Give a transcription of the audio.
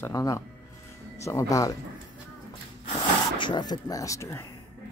I don't know. Something about it. Trafficmaster.